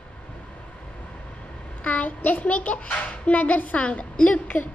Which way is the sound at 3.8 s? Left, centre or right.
Left.